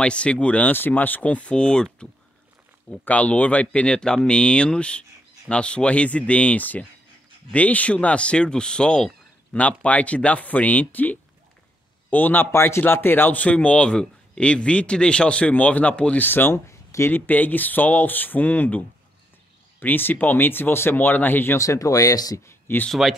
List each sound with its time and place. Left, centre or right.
0.0 s speech: left
0.6 s speech: left
2.9 s speech: left
9.6 s speech: left
12.4 s speech: left
12.8 s speech: left
13.3 s speech: left
15.5 s speech: left
16.2 s speech: left
17.1 s speech: left
19.8 s speech: left
22.7 s speech: left